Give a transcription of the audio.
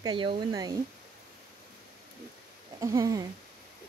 Cayó una ahí.